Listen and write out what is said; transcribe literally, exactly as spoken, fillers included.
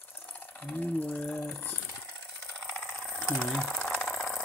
And we're at twenty.